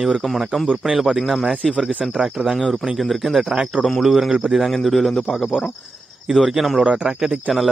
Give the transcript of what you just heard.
அனைவருக்கும் வணக்கம். விற்பனையில் பார்த்தீங்கன்னா Massey Ferguson tractor தாங்க விற்பனைக்கு வந்திருக்கு. இந்த டிராக்டரோட முழு விவரங்கள் பற்றி தாங்க இந்த வீடியோவில் வந்து பார்க்க போகிறோம். இது வரைக்கும் நம்மளோட டிராக்டர்டெக் சேனலை